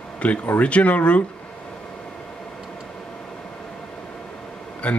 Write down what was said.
Click original route. And